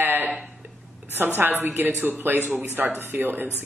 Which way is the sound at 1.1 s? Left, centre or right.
Right.